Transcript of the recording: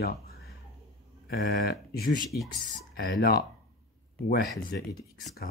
جوج x على واحد زائد x.